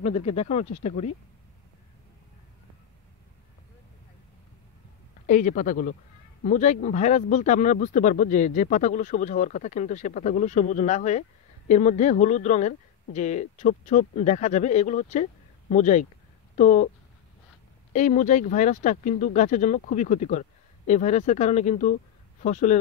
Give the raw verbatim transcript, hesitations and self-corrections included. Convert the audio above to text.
আপনাদেরকে দেখানোর চেষ্টা করি। এই যে পাতাগুলো, মোজাইক ভাইরাস বলতে আপনারা বুঝতে পারবো যে যে পাতাগুলো সবুজ হওয়ার কথা কিন্তু সে পাতাগুলো সবুজ না হয়ে এর মধ্যে হলুদ রঙের যে ছোপ ছোপ দেখা যাবে, এগুলো হচ্ছে মোজাইক। তো এই মোজাইক ভাইরাসটা কিন্তু গাছের জন্য খুবই ক্ষতিকর। এই ভাইরাসের কারণে কিন্তু ফসলের